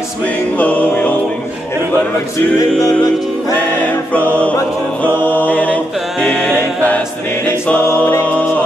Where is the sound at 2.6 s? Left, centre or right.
Left.